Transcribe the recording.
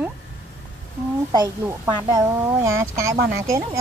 តែលក់បាត់អើយអាឆ្កែរបស់ណាគេហ្នឹង។